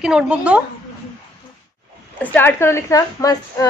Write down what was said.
की नोटबुक दो, स्टार्ट करो लिखना। मस्त।